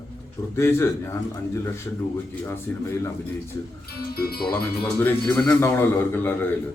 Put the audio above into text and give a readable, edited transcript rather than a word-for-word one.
പ്രത്യേകിച്ച് ഞാൻ 5 ലക്ഷം രൂപയ്ക്ക് ആ സിനിമയിൽ അഭിനയിച്ച് തീർത്തോളാം എന്ന് പറഞ്ഞൊരു എഗ്രിമെന്റ് ഉണ്ടാവണമല്ലോ അവർക്ക് എല്ലാവരുടെ കയ്യിൽ.